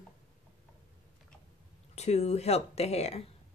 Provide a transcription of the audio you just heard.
to help the hair.